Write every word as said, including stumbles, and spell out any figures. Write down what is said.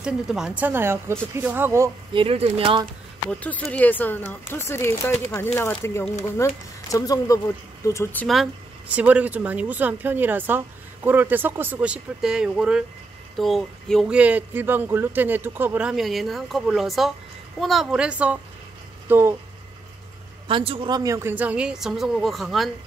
글루텐들도 많잖아요. 그것도 필요하고, 예를 들면 뭐 투쓰리에서 투쓰리 딸기 바닐라 같은 경우는 점성도도 좋지만 집어력이 좀 많이 우수한 편이라서 그럴 때 섞어 쓰고 싶을 때 요거를 또 요게 일반 글루텐에 두 컵을 하면 얘는 한 컵을 넣어서 혼합을 해서 또 반죽으로 하면 굉장히 점성도가 강한.